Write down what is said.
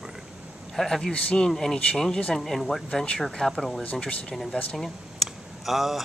Have you seen any changes in what venture capital is interested in investing in?